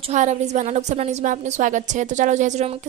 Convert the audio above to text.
છું આરબ રિઝવાના લોકસભા ન્યૂઝમાં આપનું સ્વાગત છે. તો ચાલો જોઈએ મુખ્ય.